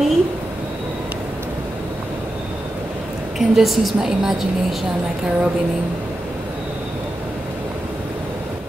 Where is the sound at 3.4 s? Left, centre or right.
Centre.